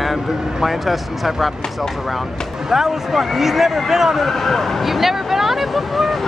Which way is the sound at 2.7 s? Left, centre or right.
Centre.